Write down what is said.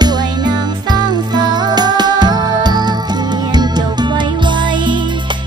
วยນາງສ້າງສາ ຮຽນຈົບໄວໆ.